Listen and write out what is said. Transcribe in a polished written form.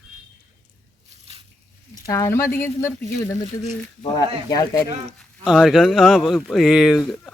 സാധനം അധികം നിർത്തിക്കൂല എന്നിട്ടത്. ആർക്കാ? ഈ.